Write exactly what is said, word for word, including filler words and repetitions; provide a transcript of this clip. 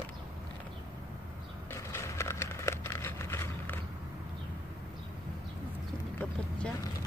Şimdi kapatacağım.